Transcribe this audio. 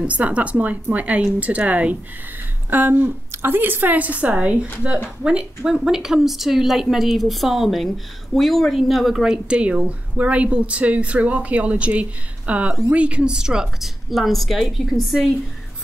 That's my aim today. I think it's fair to say that when it comes to late medieval farming, we already know a great deal. We're able to, through archaeology, reconstruct landscape. You can see